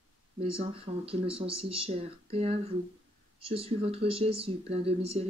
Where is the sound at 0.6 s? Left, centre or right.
Centre.